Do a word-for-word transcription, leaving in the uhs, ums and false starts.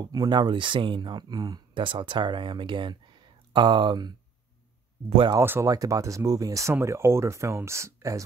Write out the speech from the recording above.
Well, not really seen. Um, mm, that's how tired I am again. Um, what I also liked about this movie and some of the older films as